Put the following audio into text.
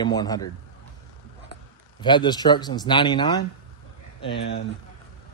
M100. I've had this truck since 99 and